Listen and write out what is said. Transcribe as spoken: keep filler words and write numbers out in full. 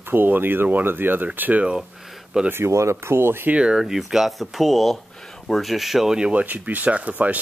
Pool in either one of the other two. But if you want a pool here, you've got the pool. We're just showing you what you'd be sacrificing.